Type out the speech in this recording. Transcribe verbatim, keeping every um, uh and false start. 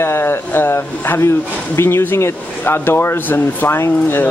Uh, uh, have you been using it outdoors and flying? Uh,